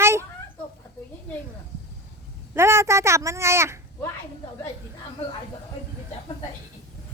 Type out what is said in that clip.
ตัวปลาตัวใหญ่ๆ มัน แล้วเราจะจับมันไงอ่ะ ว้าย มันเอาได้ที่น้ำมันไหลก็เอาไปจับมันได้